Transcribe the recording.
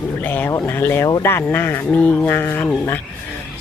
อยู่แล้วนะแล้วด้านหน้ามีงานนะ